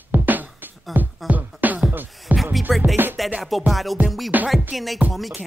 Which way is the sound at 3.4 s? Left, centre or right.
Centre.